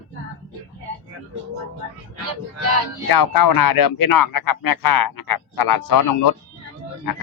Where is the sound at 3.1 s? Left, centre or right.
Left.